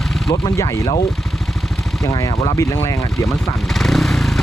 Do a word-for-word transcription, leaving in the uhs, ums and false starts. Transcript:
รถมันใหญ่แล้ว ยังไงอะเวลาบิดแรงๆอะเดี๋ยวมันสั่น